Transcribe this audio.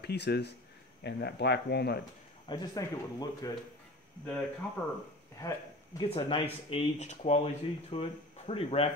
Pieces and that black walnut. I just think it would look good. The copper gets a nice aged quality to it pretty rapidly.